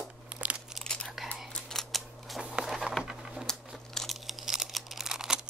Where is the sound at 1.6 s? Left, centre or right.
Centre.